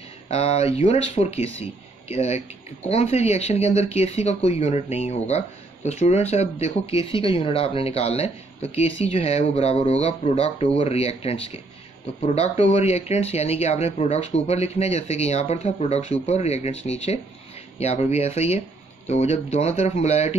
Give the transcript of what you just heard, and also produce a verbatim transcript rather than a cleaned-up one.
Units for केसी, कौन से reaction के अंदर केसी का कोई यूनिट नहीं होगा। तो स्टूडेंट्स अब देखो केसी का यूनिट आपने निकालना है, तो केसी जो है वो बराबर होगा product over reactants के। तो product over reactants यानी कि आपने प्रोडक्ट्स को ऊपर लिखना है, जैसे कि यहाँ पर था प्रोडक्ट्स ऊपर रिएक्टेंट्स नीचे, यहाँ पर भी ऐसा ही है। तो जब दोनों तरफ मोलैरिटी।